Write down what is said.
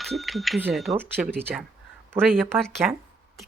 Düzüne doğru çevireceğim. Burayı yaparken